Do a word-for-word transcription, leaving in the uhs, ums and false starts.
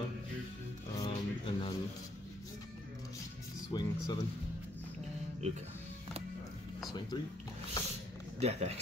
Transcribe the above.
Um, and then swing seven. Okay. Swing three. Death X.